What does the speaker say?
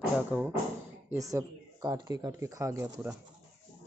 क्या कहूँ, ये सब काट के काट के खा गया पूरा।